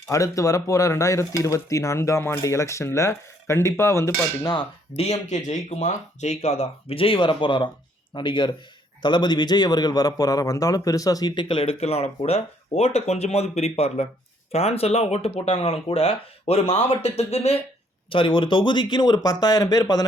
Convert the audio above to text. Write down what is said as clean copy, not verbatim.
அடுத்து வரப்போகிற 2024ஆம் ஆண்டு எலெக்ஷனில் கண்டிப்பாக வந்து பார்த்திங்கன்னா டிஎம்கே ஜெயிக்குமா ஜெயிக்காதா? விஜய் வரப்போகிறாராம், நடிகர் தளபதி விஜய் அவர்கள் வரப்போகிறாரா? வந்தாலும் பெருசாக சீட்டுக்கள் எடுக்கலாம்னு கூட ஓட்டை கொஞ்சமாவது பிரிப்பார்ல. ஃபேன்ஸ் எல்லாம் ஓட்டு போட்டாங்கனாலும் கூட ஒரு மாவட்டத்துக்குன்னு, சாரி, ஒரு தொகுதிக்குன்னு ஒரு 10,000 பேர்.